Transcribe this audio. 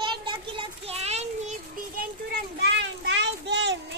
Ducky Lucky and he began to run. By and by they